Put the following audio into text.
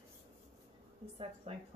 At least that's my